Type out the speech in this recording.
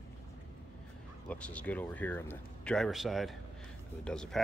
Looks as good over here on the driver's side as it does the